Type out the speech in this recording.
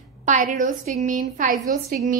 Pyridostigmine, physostigmine.